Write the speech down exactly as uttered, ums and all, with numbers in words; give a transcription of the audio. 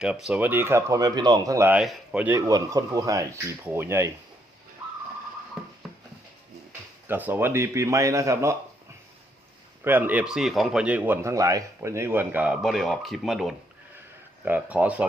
ครับสวัสดีครับพ่อแม่พี่น้องทั้งหลายพ่อใหญ่อ้วนคนผู้ให้ขี่โผใหญ่ ก็สวัสดีปีใหม่นะครับเนาะ แฟน FC ของพ่อใหญ่อ้วนทั้งหลายพ่อใหญ่อ้วนก็บ่ได้ออกคลิปมาโดน ก็ขอส